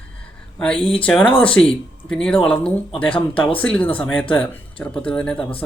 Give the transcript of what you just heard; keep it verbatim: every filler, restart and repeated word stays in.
ഈ ച്യവന മഹർഷി പിന്നീട് വളർന്നു. അദ്ദേഹം തപസ്സിലിരുന്ന സമയത്ത്, ചെറുപ്പത്തിൽ തന്നെ തപസ്.